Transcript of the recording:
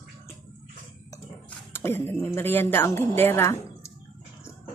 Ayan, nagmimerienda ang gindera.